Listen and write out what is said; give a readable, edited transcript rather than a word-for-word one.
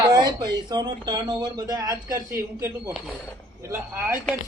ભાઈ, પૈસાનો turn over બધા આજ કરશે, હું કેટલું પકડું એટલે આ કરશે.